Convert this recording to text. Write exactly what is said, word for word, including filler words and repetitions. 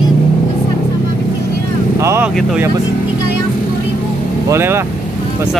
Besar sama kecil. Oh gitu ya, bes. Tinggal yang sepuluh ribu. Boleh lah. Pesan.